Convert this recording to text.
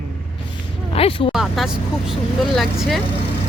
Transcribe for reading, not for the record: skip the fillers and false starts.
আরে বাতাস খুব সুন্দর লাগছে।